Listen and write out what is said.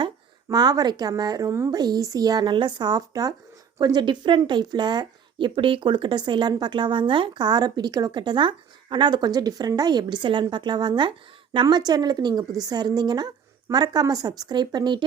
மாவரைக்காமல் ரொம்ப ஈஸியாக நல்லா சாஃப்டாக கொஞ்சம் டிஃப்ரெண்ட் டைப்பில் எப்படி கொழுக்கட்டை செய்யலான்னு பார்க்கலாம் வாங்க. கார பிடி கொழுக்கட்டை தான், ஆனால் அது கொஞ்சம் டிஃப்ரெண்ட்டாக எப்படி செய்யலான்னு பார்க்கலாம் வாங்க. நம்ம சேனலுக்கு நீங்கள் புதுசாக இருந்தீங்கன்னா மறக்காமல் சப்ஸ்கிரைப் பண்ணிவிட்டு.